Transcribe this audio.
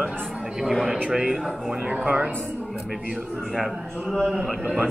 Like if you want to trade one of your cards, then maybe you have like a bunch.